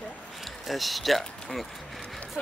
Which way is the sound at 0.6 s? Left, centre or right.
Centre.